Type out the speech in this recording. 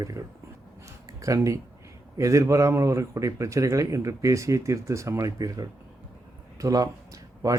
கன்னி, எதிர்பாராமல் வரக்கூடிய பிரச்சனைகளை இன்று பேசியே தீர்த்து சமாளிப்பீர்கள். துலாம்.